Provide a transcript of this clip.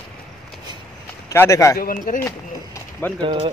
क्या देखा है? बंद करेंगे तुम लोग? बंद कर।